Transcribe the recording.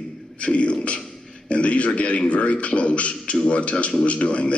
Fields. And these are getting very close to what Tesla was doing.